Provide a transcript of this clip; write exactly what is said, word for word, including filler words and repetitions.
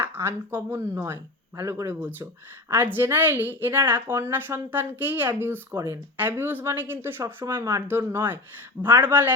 Uncommon নয়, ভালো করে বোঝো। আর জেনারেলি এনারা কন্যা সন্তানকেই অ্যাবিউজ করেন। অ্যাবিউজ মানে কিন্তু সবসময় মারধর নয়, ভার্বাল।